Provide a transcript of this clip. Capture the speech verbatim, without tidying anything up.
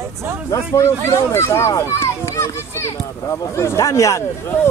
Na swoją stronę, tak. Brawo, Damian!